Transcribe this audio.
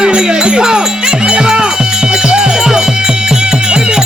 இல்லை எனக்கு.